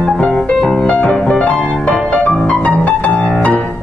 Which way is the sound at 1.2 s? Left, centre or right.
Centre.